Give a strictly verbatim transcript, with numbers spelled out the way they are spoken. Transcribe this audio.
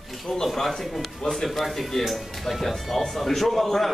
Пришел на практику, после практики так и остался. Пришел на практику.